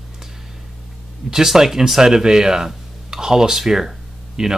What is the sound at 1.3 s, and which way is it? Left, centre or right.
Speech, centre.